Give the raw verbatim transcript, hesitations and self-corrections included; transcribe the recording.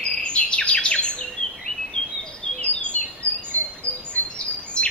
(no speech)